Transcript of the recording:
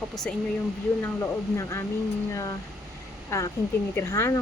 Ko po sa inyo yung view ng loob ng aming aking tinitirhan.